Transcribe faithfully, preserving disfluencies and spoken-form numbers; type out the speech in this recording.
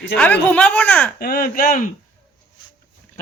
আমি ঘুমাবো না। হ্যাঁ, কেন?